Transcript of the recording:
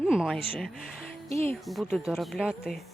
Ну, майже. І буду доробляти.